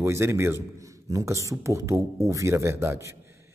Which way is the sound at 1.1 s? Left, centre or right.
Right.